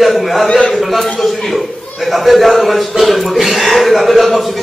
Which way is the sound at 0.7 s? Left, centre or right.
Centre.